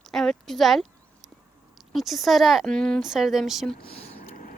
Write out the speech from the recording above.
Evet, güzel. İçi sarı, sarı demişim.